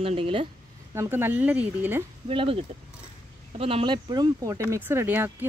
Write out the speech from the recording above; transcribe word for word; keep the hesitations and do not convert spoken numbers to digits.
എന്നുണ്ടെങ്കിൽ നമുക്ക് നല്ല രീതിയിൽ വിളവ് കിട്ടും. അപ്പോൾ നമ്മളെപ്പോഴും പോട്ടി മിക്സ് റെഡിയാക്കി.